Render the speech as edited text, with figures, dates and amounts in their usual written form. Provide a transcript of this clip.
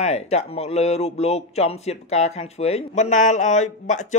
ចាក់មកលើរូបលោកចំសៀតផ្កាខាងឆ្វេងបណ្ដាលឲ្យបាក់ចុះ។